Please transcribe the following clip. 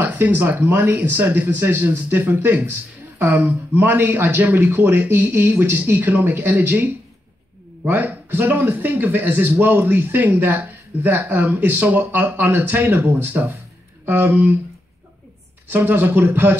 Things like money in certain different sessions, different things. Money, I generally call it EE, which is economic energy, right? Because I don't want to think of it as this worldly thing that is so unattainable and stuff. Sometimes I call it purchase.